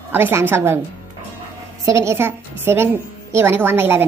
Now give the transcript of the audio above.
अब यसलाई हामी सल्भ गरौँ। 7a छ, 7a भनेको 1/11।